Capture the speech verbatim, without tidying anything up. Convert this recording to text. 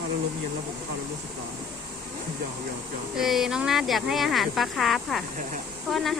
ข้าวแล้วลมเย็นแล้วผมข้าวแล้วรู้สึกร้อน หยอกหยอกหยอก เอ้ยน้องนาดอยากให้อาหารปลาคาร์ฟค่ะ ป้อนอาหาร